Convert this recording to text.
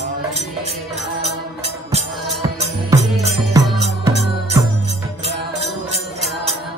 (no speech)